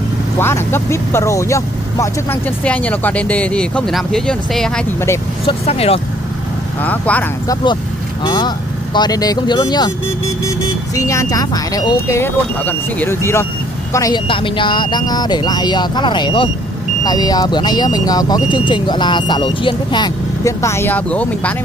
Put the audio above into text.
Quá đẳng cấp VIP Pro nhá. Mọi chức năng trên xe như là quạt đèn đề thì không thể nào mà thiếu chứ, xe hai thì mà đẹp xuất sắc này rồi. Đó, quá đẳng cấp luôn. Đó, còi đèn đề không thiếu luôn nhá. Xi nhan trái phải này ok hết luôn, khỏi cần suy nghĩ điều gì rồi. Con này hiện tại mình đang để lại khá là rẻ thôi. Tại vì bữa nay mình có cái chương trình gọi là xả lỗ chiên khách hàng. Hiện tại bữa hôm mình bán.